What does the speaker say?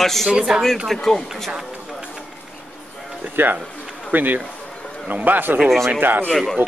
Assolutamente complici. Esatto. È chiaro. Quindi non basta solo lamentarsi.